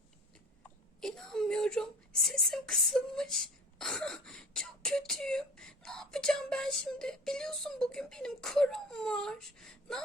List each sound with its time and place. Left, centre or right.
1.0 s whimper: centre